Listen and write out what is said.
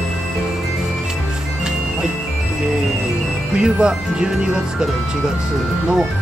はい、冬場12月から1月の